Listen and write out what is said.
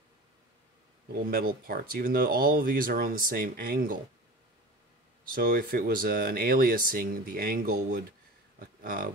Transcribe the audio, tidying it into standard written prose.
little metal parts, even though all of these are on the same angle. So if it was an aliasing, the angle would